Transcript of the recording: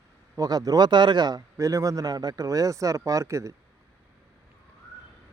ఒక ధృవతారగా వెలుగొందిన doctor YSR park ఇది.